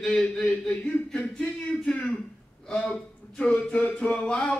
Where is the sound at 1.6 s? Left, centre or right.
Left.